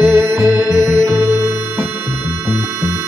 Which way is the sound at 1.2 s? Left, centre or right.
Right.